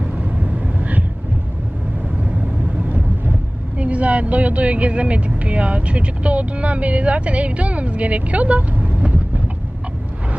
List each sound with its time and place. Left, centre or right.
0.0 s vehicle: right
2.8 s boat: right
3.8 s speech: right